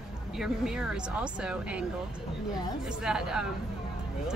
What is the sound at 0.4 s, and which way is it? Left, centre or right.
Speech, centre.